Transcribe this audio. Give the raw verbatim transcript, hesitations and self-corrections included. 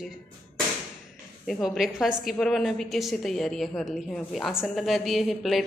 देखो ब्रेकफास्ट की परवाह ने अभी कैसे तैयारियां कर ली हैं। अभी आसन लगा दिए हैं, प्लेट।